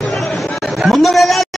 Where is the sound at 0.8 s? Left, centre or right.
Centre.